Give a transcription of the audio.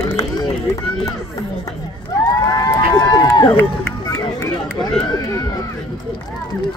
Denise Morgan.